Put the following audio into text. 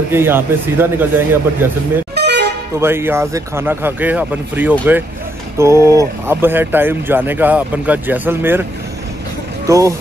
के यहाँ पे सीधा निकल जाएंगे अपन जैसलमेर। तो भाई यहाँ से खाना खा के अपन फ्री हो गए, तो अब है टाइम जाने का अपन का जैसलमेर। तो।